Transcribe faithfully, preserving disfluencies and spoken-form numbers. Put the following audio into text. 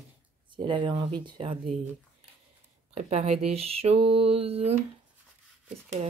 Si elle avait envie de faire des... préparer des choses. Qu'est-ce qu'elle a